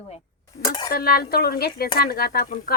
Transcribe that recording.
मस्त लाल तळून घेतले सांडगा. आता आपण.